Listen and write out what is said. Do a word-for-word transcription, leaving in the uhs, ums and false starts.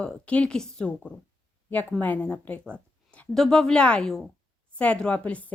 кількість цукру, як в мене, наприклад. Добавляю цедру апельсину.